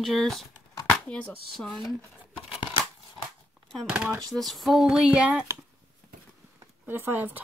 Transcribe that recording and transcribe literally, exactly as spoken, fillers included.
He has a son. Haven't watched this fully yet, but if I have time.